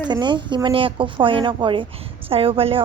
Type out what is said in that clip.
যেনে সি মানে একো ভয় নকৰে চাৰিওফালে।